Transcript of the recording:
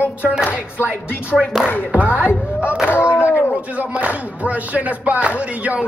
Turn to X like Detroit Red. Alright? Up early, knocking roaches off my toothbrush, and I spy hoodie on.